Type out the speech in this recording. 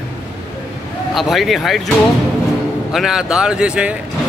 આ ભાઈની હાઈટ જુઓ અને આ દાળ જે છે.